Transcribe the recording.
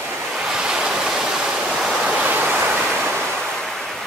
(no speech)